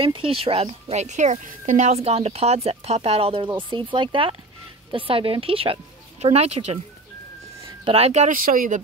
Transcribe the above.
Peashrub right here. Then now's gone to pods that pop out all their little seeds like that. The Siberian pea shrub for nitrogen. But I've got to show you the